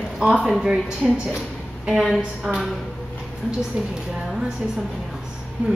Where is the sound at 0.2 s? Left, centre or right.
Centre.